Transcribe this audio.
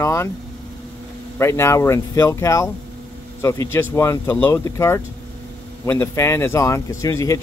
On. Right now we're in fill cal. So if you just wanted to load the cart, when the fan is on, as soon as you hit